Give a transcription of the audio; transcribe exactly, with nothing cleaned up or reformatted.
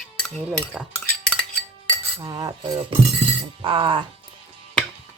นี้เลยจ้ะ ค่ะเติมน้ำปลา